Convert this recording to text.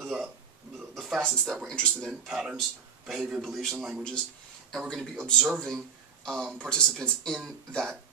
the facets that we're interested in: patterns, behavior, beliefs, and languages. And we're going to be observing participants in that